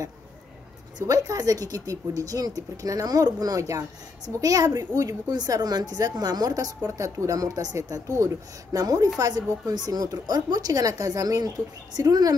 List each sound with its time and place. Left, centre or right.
0.9 s speech: right
6.9 s speech: right